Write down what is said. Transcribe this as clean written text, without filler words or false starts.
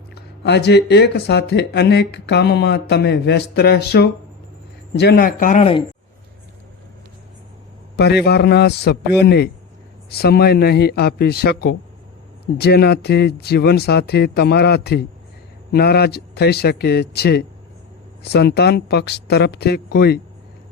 આજે એક સાથે અનેક કામમાં તમે વ્યસ્ત રહેશો, જેના કારણે પરિવારના સભ્યોને સમય નહીં આપી શકો, જેનાથી જીવનસાથી તમારાથી નારાજ થઈ શકે છે. સંતાન પક્ષ તરફથી કોઈ